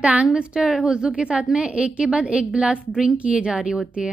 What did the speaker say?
Tang mister होजू के साथ में एक के बाद एक गिलास ड्रिंक किए जा रही होती है।